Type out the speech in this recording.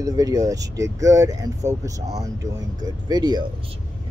The video that you did good and focus on doing good videos.